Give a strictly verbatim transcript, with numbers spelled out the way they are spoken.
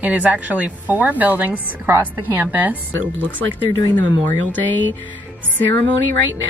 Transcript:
It is actually four buildings across the campus. It looks like they're doing the Memorial Day ceremony right now.